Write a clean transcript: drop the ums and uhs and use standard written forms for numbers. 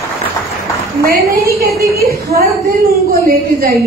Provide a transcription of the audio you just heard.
मैं नहीं कहती कि हर दिन उनको लेके जाइए।